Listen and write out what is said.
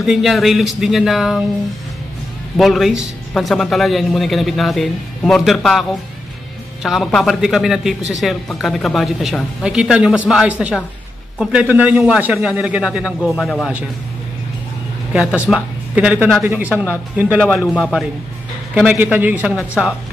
Din yan, railings din yan ng ball race. Pansamantala, yan yung muna yung kinabit natin. Umorder pa ako. Tsaka magpapalit din kami ng tipo si sir pagka nagka-budget na siya. Makikita nyo, mas maayos na siya. Kompleto na rin yung washer niya. Nilagyan natin ng goma na washer. Kaya tas pinalitan natin yung isang nut, yung dalawa luma pa rin. Kaya makikita nyo yung isang nut sa